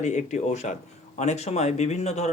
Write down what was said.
একটি ঔষধ। অনেক সময় বিভিন্ন ধরনের।